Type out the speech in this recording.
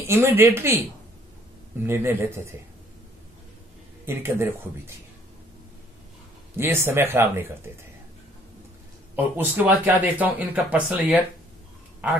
Immediately निर्णय लेते थे। इनके अंदर एक खूबी थी, ये समय खराब नहीं करते थे। और उसके बाद क्या देखता हूं, इनका पर्सनल ईयर।